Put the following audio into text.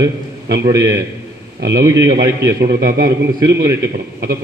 நம்மளுடைய லௌகிக வாழ்க்கையை சொல்கிறதா தான் இருக்கும் இந்த சிறுமுதலீட்டு பணம். அதை.